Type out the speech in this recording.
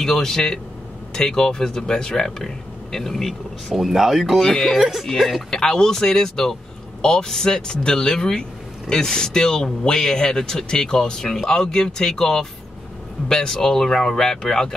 Migos shit, Takeoff is the best rapper in the Migos. Oh, now you going? Yeah. I will say this though, Offset's delivery is still way ahead of Takeoff's for me. I'll give Takeoff best all-around rapper.